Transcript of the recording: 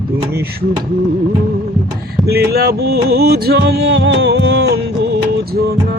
তুমি শুধু লীলা বুঝো, মন বুঝো না।